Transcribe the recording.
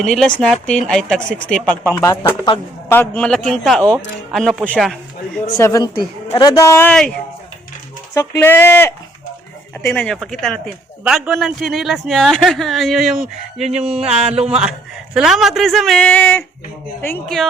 Tsinelas natin ay tag 60 pag pangbata. Pag malaking tao, ano po siya? 70. Araday! Sokle! At tingnan nyo, pakita natin. Bago ng tsinilas niya. Yun yung luma. Salamat, Rizame! Thank you.